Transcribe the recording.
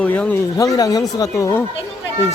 형이랑 형수가 또.